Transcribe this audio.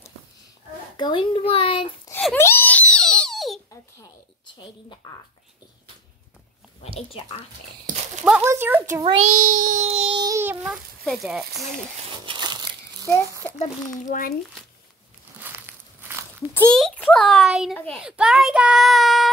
Going once. Me! Okay, trading the offer. What is your offer? What was your dream fidget? Let me see. This, the bee one. Decline. Okay. Bye, guys.